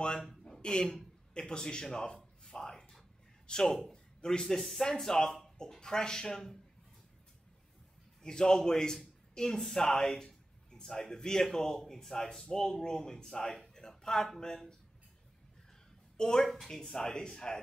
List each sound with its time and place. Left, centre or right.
0.0 s speech: centre
1.3 s a sound: left
3.4 s speech: centre
8.2 s a man's voice: centre
16.2 s speech: centre